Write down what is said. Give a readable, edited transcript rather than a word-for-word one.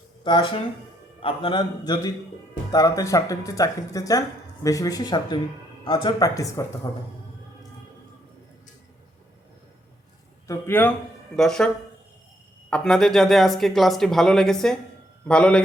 তো আসুন, আপনারা যদি তাড়াতাড়ি সাতটা চাকরি পেতে চান, বেশি বেশি সাতটি আঁচড় প্র্যাকটিস করতে হবে। তো প্রিয় দর্শক, আপনাদের যাদের আজকে ক্লাসটি ভালো লেগেছে, ভালো লেগে